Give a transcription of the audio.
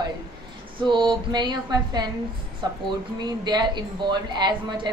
So many of my friends support me. They are involved as much as.